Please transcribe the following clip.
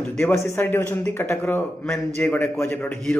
Debashish sir ଏଠି ଅଛନ୍ତି, କଟକର ମେନ୍ ଯିଏ ଗୋଟେ କୁହାଯାଏ ଗୋଟେ ହିରୋ।